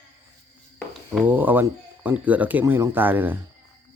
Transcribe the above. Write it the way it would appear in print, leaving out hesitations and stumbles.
โอ้เอาวันเกิดเอาเค้กมาให้หลวงตาเลยเหรอ?